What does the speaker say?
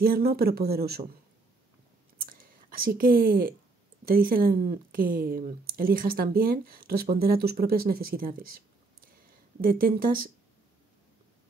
Tierno pero poderoso. Así que te dicen que elijas también responder a tus propias necesidades. Detentas.